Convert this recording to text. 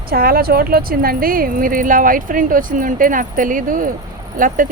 చాలా చోట్ల వచ్చిందండి. మీరు ఇలా వైట్ ప్రింట్ వచ్చింది ఉంటే నాకు తెలీదు, లేకపోతే.